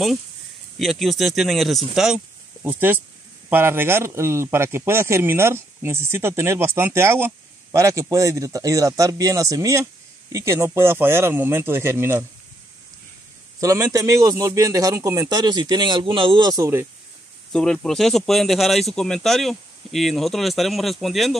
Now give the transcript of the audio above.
Y aquí ustedes tienen el resultado. Ustedes para regar, para que pueda germinar, necesita tener bastante agua para que pueda hidratar bien la semilla y que no pueda fallar al momento de germinar. Solamente, amigos, no olviden dejar un comentario. Si tienen alguna duda sobre el proceso, pueden dejar ahí su comentario y nosotros le estaremos respondiendo.